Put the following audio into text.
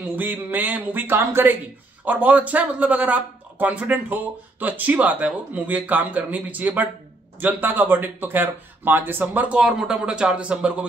Movie में movie काम करेगी और बहुत अच्छा है। मतलब अगर आप कॉन्फिडेंट हो तो अच्छी बात है, वो मूवी एक काम करनी भी चाहिए। बट जनता का वर्डिक्ट तो खैर 5 दिसंबर को और मोटा मोटा 4 दिसंबर को भी।